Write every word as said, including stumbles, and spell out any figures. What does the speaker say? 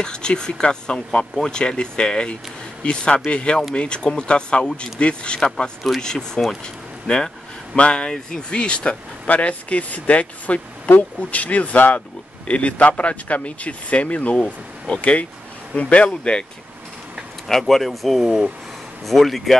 Certificação com a ponte L C R e saber realmente como está a saúde desses capacitores de fonte, né? Mas em vista, parece que esse deck foi pouco utilizado. Ele tá praticamente semi-novo, ok? Um belo deck. Agora eu vou, vou ligar.